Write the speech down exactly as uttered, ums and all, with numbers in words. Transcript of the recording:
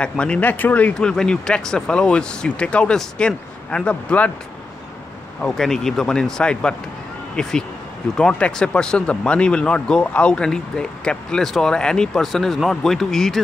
Money. Naturally, it will, when you tax a fellow, it's, you take out his skin and the blood. How can he keep the money inside? But if he, you don't tax a person, the money will not go out, and he, the capitalist or any person is not going to eat his.